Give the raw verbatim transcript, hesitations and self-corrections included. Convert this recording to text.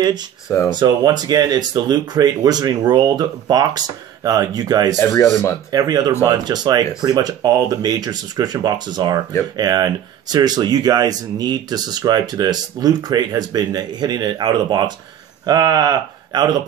So, so once again, it's the Loot Crate Wizarding World box. Uh, you guys, every other month, every other so, month, just like yes. pretty much all the major subscription boxes are. Yep. And seriously, you guys need to subscribe to this. Loot Crate has been hitting it out of the box, uh, out of the